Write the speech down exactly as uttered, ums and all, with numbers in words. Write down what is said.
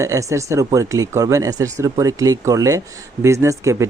অ্যাসেটসের উপরে ক্লিক করবেন। অ্যাসেটসের উপরে ক্লিক করলে বিজনেস ক্যাপিটাল।